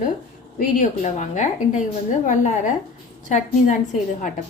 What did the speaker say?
வீடியோக்குள்ளே வாங்க. இன்றைக்கு வந்து வல்லார சட்னி தான் செய்து காட்ட.